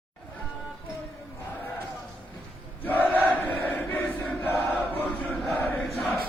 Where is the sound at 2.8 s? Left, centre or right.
Left.